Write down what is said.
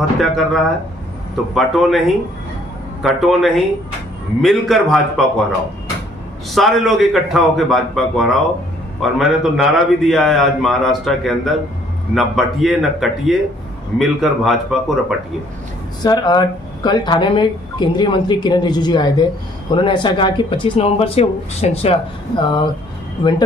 हत्या कर रहा है। तो बटो नहीं, कटो नहीं, मिलकर भाजपा को हराओ। सारे लोग इकट्ठा होकर भाजपा को हराओ। और मैंने तो नारा भी दिया है आज महाराष्ट्र के अंदर, न बटिए न कटिए, मिलकर भाजपा को रपटिए। सर, कल थाने में केंद्रीय मंत्री किरण रिजिजू आए थे। उन्होंने ऐसा कहा कि 25 नवंबर से विंटर।